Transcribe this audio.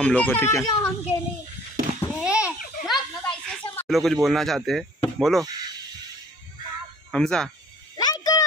हम लोग को, ठीक है। हम खेले। लोग कुछ बोलना चाहते हैं, बोलो हमजा। लाइक करो।